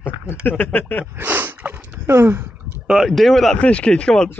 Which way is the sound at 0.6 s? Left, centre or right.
Left.